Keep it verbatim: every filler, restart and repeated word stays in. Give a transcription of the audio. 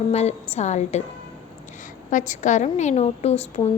Normal salt, పచ్చికారం నేను two spoons.